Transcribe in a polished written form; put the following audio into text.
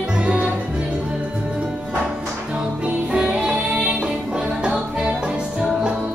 That river. Don't be hanging down no catfish.